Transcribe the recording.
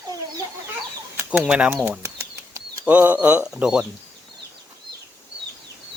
กุ้งแม่น้ำมูล เออเออโดน